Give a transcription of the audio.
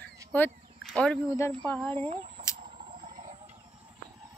और भी उधर पहाड़ है।